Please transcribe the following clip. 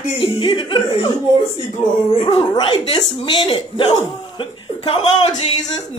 Need. Yeah, you want to see glory. Right this minute. No. Come on, Jesus.